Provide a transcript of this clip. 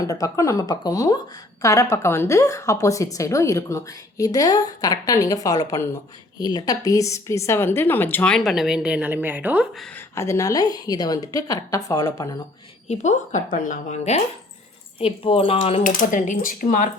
பண்ணுற பக்கம் நம்ம பக்கமும் கரை பக்கம் வந்து ஆப்போசிட் சைடும் இருக்கணும். இதை கரெக்டாக நீங்கள் ஃபாலோ பண்ணணும். இல்லாட்டா பீஸ் பீஸாக வந்து நம்ம ஜாயின் பண்ண வேண்டிய நிலைமை ஆகிடும். அதனால் இதை வந்துட்டு கரெக்டாக ஃபாலோ பண்ணணும். இப்போது கட் பண்ணலாம் வாங்க. இப்போது நான் 32 இன்ச்சுக்கு மார்க்.